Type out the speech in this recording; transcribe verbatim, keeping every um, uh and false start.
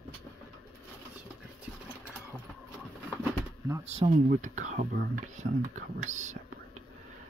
So I gotta take that cover off. I'm not selling with the cover, I'm selling the cover separate.